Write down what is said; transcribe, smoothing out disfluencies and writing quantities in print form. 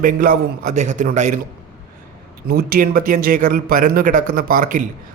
ബംഗ്ലാവും അദ്ദേഹത്തിനുണ്ടായിരുന്നു. 185 ഏക്കറിൽ പരന്നു കിടക്കുന്ന പാർക്കിൽ.